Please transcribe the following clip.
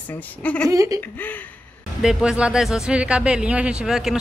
Depois lá das ostras de cabelinho, a gente veio aqui no